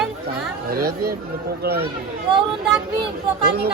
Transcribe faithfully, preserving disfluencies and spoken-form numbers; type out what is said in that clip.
हा? अरे ते पोकळा आहे ते. कोरून दाखवीन पोकानी.